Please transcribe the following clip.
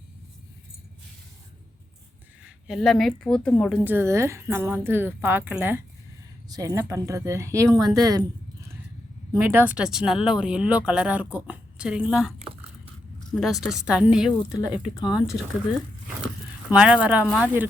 எல்லாமே பூத்து முடிஞ்சது, நம்ம வந்து பார்க்கல. ஸோ என்ன பண்ணுறது? இவங்க வந்து மிடாஸ் டச் நல்ல ஒரு எல்லோ கலராக இருக்கும், சரிங்களா? மிடாஸ் டச் தண்ணியே ஊற்றல, எப்படி காஞ்சிருக்குது. மழை வரா மாதிரி.